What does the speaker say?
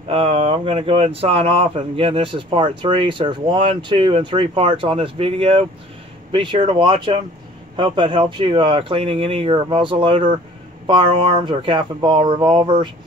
I'm going to go ahead and sign off. And again, this is part 3. So there's 1, 2, and 3 parts on this video. Be sure to watch them. Hope that helps you cleaning any of your muzzleloader firearms or cap and ball revolvers.